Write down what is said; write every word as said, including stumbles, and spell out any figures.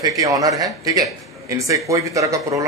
के ऑनर हैं, ठीक है। इनसे कोई भी तरह का प्रॉब्लम।